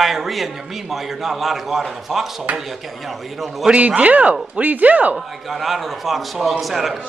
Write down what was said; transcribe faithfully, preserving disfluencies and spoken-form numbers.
Diarrhea, and you, meanwhile, you're not allowed to go out of the foxhole. You can't, you know, you don't know what's What do you around. do? What do you do? I got out of the foxhole and sat.